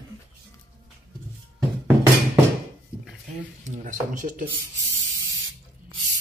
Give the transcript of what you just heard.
Okay, engrasamos este.